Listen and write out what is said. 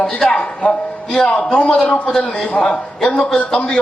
ಈಗ ಈ ಧೂಮದ ರೂಪದಲ್ಲಿ ಹೆಣ್ಣು ತಂಬಿಗೆ.